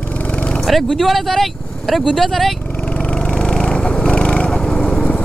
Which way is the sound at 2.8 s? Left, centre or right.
Centre.